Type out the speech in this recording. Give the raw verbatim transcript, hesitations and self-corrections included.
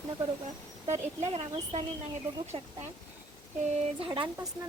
करू का? तर इथल्या ग्रामस्थांनी ना हे बघू शकता, हे झाडांपासून.